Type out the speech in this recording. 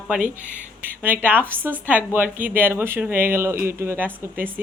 পারি, মানে একটা আফসোস থাকবো আর কি, 1.5 বছর হয়ে গেল ইউটিউবে কাজ করতেছি।